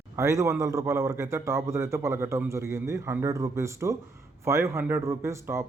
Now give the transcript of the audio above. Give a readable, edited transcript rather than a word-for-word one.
500 రూపాయల వరకు అయితే టాప్ ధర అయితే పలకటం జరిగింది. ₹100 to ₹500 top.